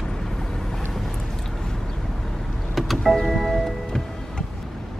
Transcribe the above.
(no speech)